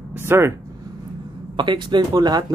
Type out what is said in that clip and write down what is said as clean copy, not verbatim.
Sir, paki-explain po lahat.